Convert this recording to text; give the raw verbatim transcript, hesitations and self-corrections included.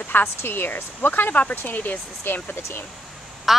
The past two years. What kind of opportunity is this game for the team?